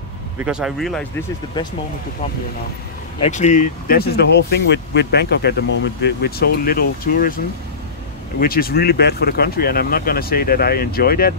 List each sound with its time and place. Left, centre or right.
0.4 s speech: centre
3.3 s speech: left
8.4 s speech: left